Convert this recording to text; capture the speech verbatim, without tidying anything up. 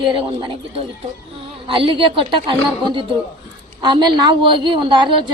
ಏರಿಯಾಗ ಒಂದು ಮನೆ ಬಿದ್ದೋಗಿತ್ತು. ಅಲ್ಲಿಗೆ ಕಟ್ಟಕ್ಕೆ ಅಣ್ಣಾರು ಬಂದಿದ್ರು. ಆಮೇಲೆ ನಾವು ಹೋಗಿ ಒಂದು ಆರು ಏಳು.